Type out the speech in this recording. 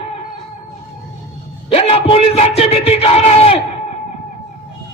यांना पोलिसांची भीती का नाही?